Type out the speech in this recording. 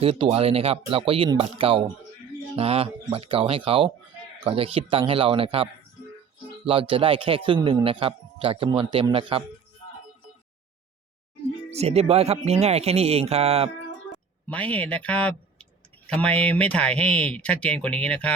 ซื้อตั๋วเลยนะครับ เราก็ยื่นบัตรเก่า นะ บัตรเก่าให้เขาก็จะคิดตังค์ให้เรานะครับ เราจะได้แค่ครึ่งหนึ่งนะครับ จากจำนวนเต็มนะครับ เสร็จเรียบร้อยครับง่ายๆแค่นี้เองครับ หมายเหตุนะครับ ทำไมไม่ถ่ายให้ชัดเจนกว่านี้นะครับ